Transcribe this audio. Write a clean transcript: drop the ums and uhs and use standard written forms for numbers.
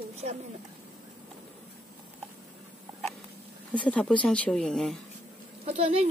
下面的。但是它不像蚯蚓哎。它真的。